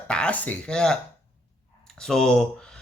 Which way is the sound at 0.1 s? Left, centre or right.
Centre.